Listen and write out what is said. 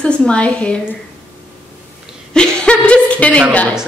This is my hair. I'm just kidding, guys.